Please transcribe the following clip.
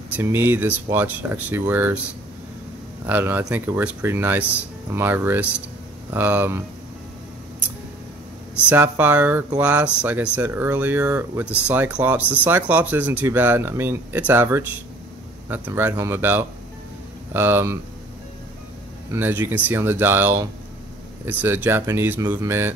To me, this watch actually wears, I don't know, I think it wears pretty nice on my wrist. Sapphire glass, like I said earlier, with the Cyclops. The Cyclops isn't too bad. I mean, it's average. Nothing to write home about. And as you can see on the dial, it's a Japanese movement.